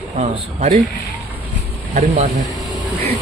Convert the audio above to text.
හරි. හරි මාත්.